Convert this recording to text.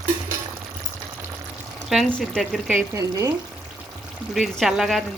Friends, ఇది దగ్గరికి అయిపోయింది. ఇప్పుడు ఇది చల్లగా.